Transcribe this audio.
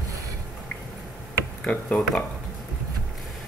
Как-то вот так вот.